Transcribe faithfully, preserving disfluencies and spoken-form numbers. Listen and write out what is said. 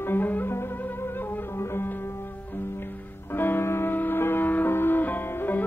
(no speech)